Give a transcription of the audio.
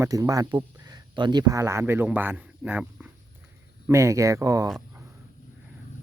มาถึงบ้านปุ๊บตอนที่พาหลานไปโรงพยาบาลนะครับ แม่แกก็